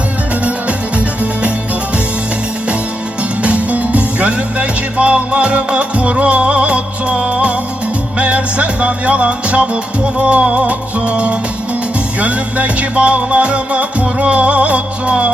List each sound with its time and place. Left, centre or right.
0.9 s music: right
3.4 s music: right